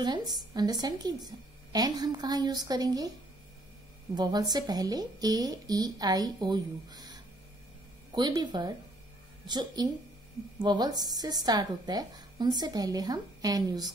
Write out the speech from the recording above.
Students understand कि N हम कहाँ यूज करेंगे? वॉवल से पहले A E I O U। कोई भी वर्ड जो इन वॉवल्स से स्टार्ट होता है उनसे पहले हम एन यूज।